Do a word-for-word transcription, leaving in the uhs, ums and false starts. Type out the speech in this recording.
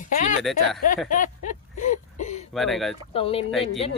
ชิมเลยเด้อจ้ะ ว่าไหนก็ ต้องเน้นๆ ได้กิน